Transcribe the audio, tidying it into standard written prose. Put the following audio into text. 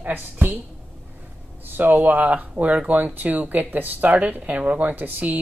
ST. So we're going to get this started and we're going to see